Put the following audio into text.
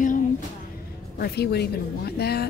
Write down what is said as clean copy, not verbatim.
Him or if he would even want that.